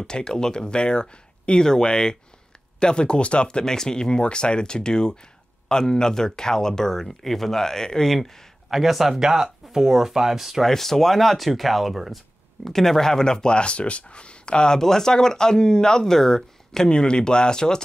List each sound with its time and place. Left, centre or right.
0.0 s speech: left
3.4 s speech: left
8.6 s speech: centre
9.2 s speech: centre
10.7 s speech: centre
12.6 s speech: centre; by 14.8 s left
14.8 s speech: centre
16.9 s speech: left